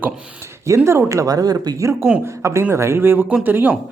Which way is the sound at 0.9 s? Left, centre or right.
Right.